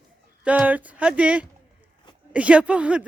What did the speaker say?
4. Hadi. Yapamadım.